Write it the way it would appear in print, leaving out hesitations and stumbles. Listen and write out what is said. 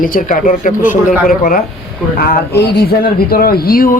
নিচের কাটওয়ার্কটা খুব সুন্দর করে করা। আর এই ডিজাইনের ভিতরে হিউজ।